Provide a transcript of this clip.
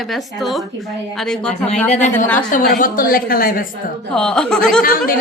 ব্যস্ত। আর এই কথা আমরা আপনাদের না কত বড় বোতল খেলায় ব্যস্ত। হ। খাওন।